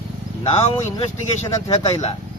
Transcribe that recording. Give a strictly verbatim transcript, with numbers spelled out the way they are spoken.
ನಾವು ಇನ್ವೆಸ್ಟಿಗೇಷನ್ ಅಂತ ಹೇಳ್ತಾ ಇಲ್ಲ.